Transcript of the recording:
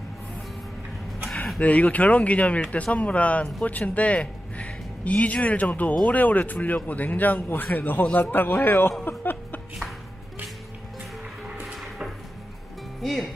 네, 이거 결혼기념일 때 선물한 꽃인데 2주일 정도 오래오래 두려고 냉장고에 넣어놨다고 해요. 인!